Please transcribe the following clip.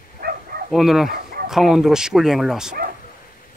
오늘은 강원도로 시골 여행을 나왔습니다.